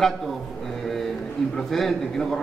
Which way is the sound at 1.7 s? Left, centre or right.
Centre.